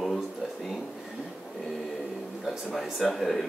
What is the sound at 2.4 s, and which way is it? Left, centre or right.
Speech, centre.